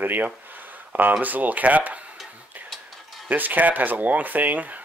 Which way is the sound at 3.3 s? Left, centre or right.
Right.